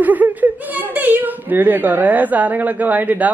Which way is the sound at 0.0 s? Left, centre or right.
Right.